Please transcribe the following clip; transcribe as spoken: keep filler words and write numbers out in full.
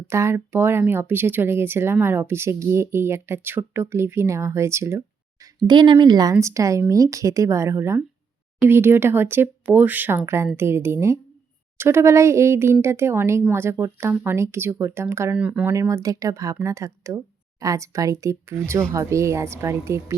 তারপর আমি অফিসে চলে গেছিলাম, আর অফিসে গিয়ে এই একটা ছোট্ট ক্লিপই নেওয়া হয়েছিল। দেন আমি লাঞ্চ টাইমে খেতে বার হলাম। এই ভিডিওটা হচ্ছে পৌষ সংক্রান্তির দিনে। ছোটোবেলায় এই দিনটাতে অনেক মজা করতাম, অনেক কিছু করতাম, কারণ মনের মধ্যে একটা ভাবনা থাকতো, আজ বাড়িতে পুজো হবে, আজ বাড়িতে।